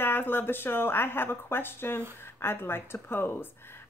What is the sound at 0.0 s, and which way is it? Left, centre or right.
Speech, left.